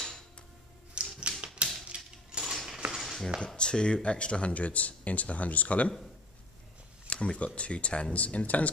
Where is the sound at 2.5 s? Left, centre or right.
Centre.